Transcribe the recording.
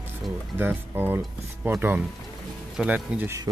So that's all spot on. So let me just show.